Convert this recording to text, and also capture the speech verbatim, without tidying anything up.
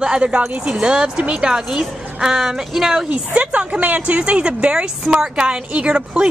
The other doggies. He loves to meet doggies. Um, you know, he sits on command too, so he's a very smart guy and eager to please.